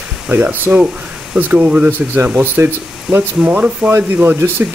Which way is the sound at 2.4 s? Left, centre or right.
Right.